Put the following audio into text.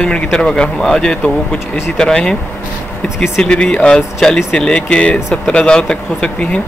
की तरफ अगर हम आ जाए तो वो कुछ इसी तरह हैं। इसकी सैलरी 40 से लेके 70,000 तक हो सकती है।